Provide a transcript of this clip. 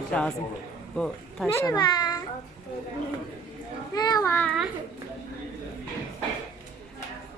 Lazım bu taşlara. Merhaba. Merhaba.